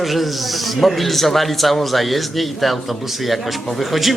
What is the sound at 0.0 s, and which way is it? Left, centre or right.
Speech, centre.